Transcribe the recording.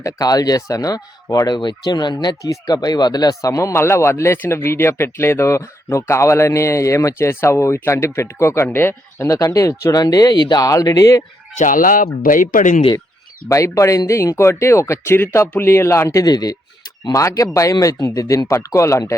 Call చేస్తాను, వాడు వచ్చిన వెంటనే తీసుకుపోయి వదిలేస్తాము. మళ్ళీ వదిలేసిన వీడియో పెట్టలేదు, నువ్వు కావాలని ఏమో చేసావు ఇట్లాంటివి పెట్టుకోకండి. ఎందుకంటే చూడండి, ఇది ఆల్రెడీ చాలా భయపడింది. ఇంకోటి ఒక చిరుత పులి లాంటిది ఇది. మాకే భయం అవుతుంది దీన్ని పట్టుకోవాలంటే.